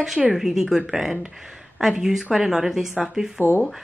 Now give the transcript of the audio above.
Actually a really good brand. I've used quite a lot of their stuff before.